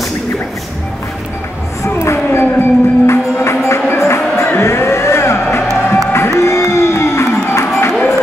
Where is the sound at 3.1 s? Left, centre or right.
Left.